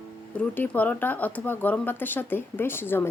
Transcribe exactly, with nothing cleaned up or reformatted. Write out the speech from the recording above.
রুটি, পরোটা অথবা গরম ভাতের সাথে বেশ জমে।